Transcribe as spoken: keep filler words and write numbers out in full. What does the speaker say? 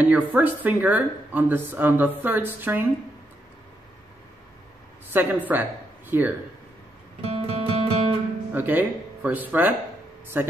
And your first finger on this on the third string, second fret here. Okay, first fret, second.